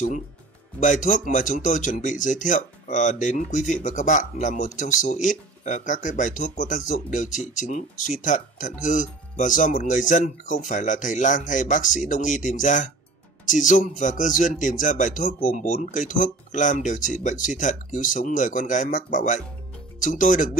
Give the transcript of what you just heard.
Bài thuốc mà chúng tôi chuẩn bị giới thiệu đến quý vị và các bạn là một trong số ít các cái bài thuốc có tác dụng điều trị chứng suy thận, thận hư và do một người dân không phải là thầy lang hay bác sĩ đông y tìm ra. Chị Dung và cơ duyên tìm ra bài thuốc gồm 4 cây thuốc lam điều trị bệnh suy thận, cứu sống người con gái mắc bạo bệnh. Chúng tôi được